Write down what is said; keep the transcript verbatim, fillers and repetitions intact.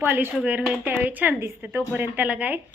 Polish वगैरे होईल त्यावेळी छान दिसतं, तोपर्यंत त्याला काय.